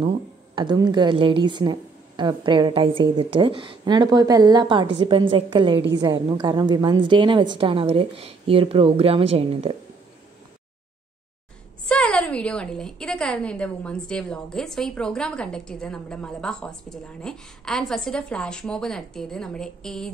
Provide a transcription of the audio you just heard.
അതും ലേഡീസിന് പ്രയോറിറ്റൈസ് ചെയ്തിട്ട്. ഞാനവിടെ പോയപ്പോൾ എല്ലാ പാർട്ടിസിപ്പൻസ് ഒക്കെ ലേഡീസായിരുന്നു. കാരണം വിമൻസ് ഡേനെ വെച്ചിട്ടാണ് അവർ ഈ ഒരു പ്രോഗ്രാം ചെയ്യുന്നത്. സോ എല്ലാവരും വീഡിയോ കണ്ടില്ലേ? ഇതൊക്കെ ആയിരുന്നു എന്റെ women's day vlog. So ഈ പ്രോഗ്രാം കണ്ടക്ട് ചെയ്തത് നമ്മുടെ മലബാർ ഹോസ്പിറ്റലാണ്. ആൻഡ് ഫസ്റ്റത്തെ ഫ്ലാഷ് മോബ് നടത്തിയത് നമ്മുടെ